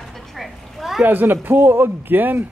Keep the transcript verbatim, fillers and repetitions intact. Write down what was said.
The trick. What? You guys in the pool again.